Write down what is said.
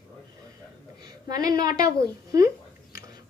মানে 9টা বই।